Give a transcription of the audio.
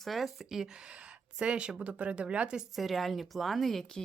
І це я ще буду передивлятись, це реальні плани, які